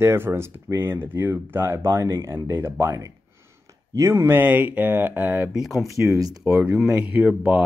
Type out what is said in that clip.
Difference between the ViewBinding and data binding. You may be confused, or you may hear by